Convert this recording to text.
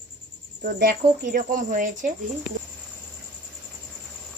তো দেখো কীরকম হয়েছে।